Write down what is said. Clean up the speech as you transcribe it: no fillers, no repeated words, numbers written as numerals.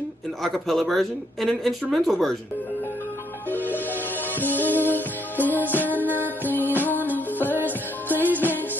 An acapella version, and an instrumental version. There's another universe. Please.